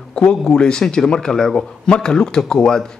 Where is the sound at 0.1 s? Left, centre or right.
Centre.